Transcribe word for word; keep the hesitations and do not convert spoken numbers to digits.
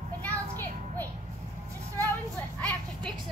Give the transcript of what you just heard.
But now let's get, wait, just throwing, but I have to fix it.